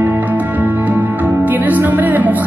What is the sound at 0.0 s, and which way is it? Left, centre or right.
Music, right.